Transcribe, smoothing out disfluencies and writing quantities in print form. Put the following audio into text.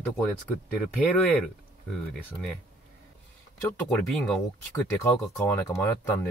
とこで作ってるペールエールですね。ちょっとこれ瓶が大きくて買うか買わないか迷ったんで。